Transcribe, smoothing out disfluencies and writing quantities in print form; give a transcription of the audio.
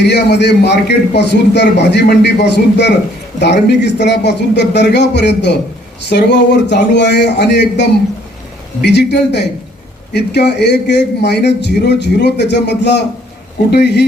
एरियामध्ये मार्केटपासून तर भाजी मंडीपासून तर धार्मिक स्थळापासून तर दर्गापर्यंत सर्वावर चालू आहे आणि एकदम डिजिटल टाईप इतका 11 -00 त्याच्यामधला कुठेही.